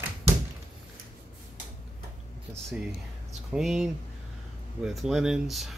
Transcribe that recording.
You can see it's clean with linens.